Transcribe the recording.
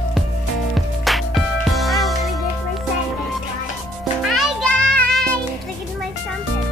I'm gonna get my second one. Hi guys! Look at my trumpet.